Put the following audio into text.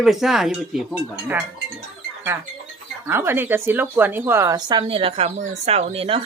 ไปซ่าอย่าไปตีความฝัน ค่ะ ค่ะ เอาวันนี้ก็สิรบกวนอีพ่อซ้ำนี่แหละค่ะ มื้อเช้านี่เนาะ